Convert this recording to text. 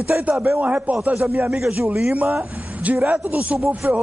E tem também uma reportagem da minha amiga Gil Lima, direto do subúrbio.